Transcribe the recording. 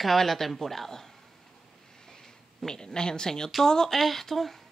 Acaba la temporada. Miren, les enseño todo esto.